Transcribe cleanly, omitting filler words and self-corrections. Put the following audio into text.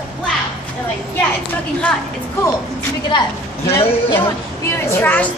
Wow. They're like, yeah, it's fucking hot. It's cool. Let's pick it up. You know, you don't trash.